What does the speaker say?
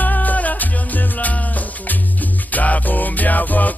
Decoración de blanco. La cumbia.